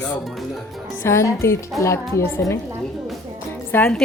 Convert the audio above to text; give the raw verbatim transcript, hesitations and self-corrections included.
શાંતિ લાગતી હશે ને? શાંતિ.